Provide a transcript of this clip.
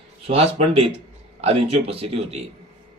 सुहास पंडित आदींची उपस्थिती होती.